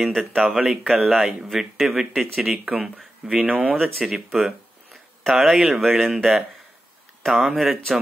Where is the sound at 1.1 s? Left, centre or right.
Right.